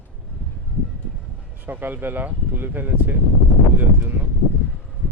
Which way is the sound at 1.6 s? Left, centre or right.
Right.